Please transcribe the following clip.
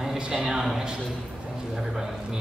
I understand now, and actually, thank you everybody in the community.